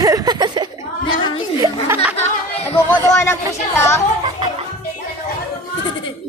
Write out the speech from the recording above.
Nagkukutuhan na po sila.